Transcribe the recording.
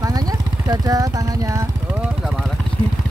Tangannya, dadah tangannya. Oh, nggak mau lagi.